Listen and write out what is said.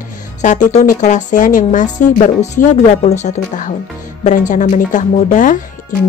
Saat itu Nicholas Sean yang masih berusia 21 tahun berencana menikah muda.